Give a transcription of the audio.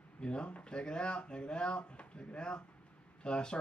You know, take it out, take it out, take it out, till I start.